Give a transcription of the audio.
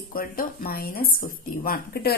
Equal to -51 കിട്ടുമല്ലോ.